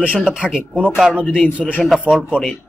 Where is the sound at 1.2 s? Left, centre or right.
Left.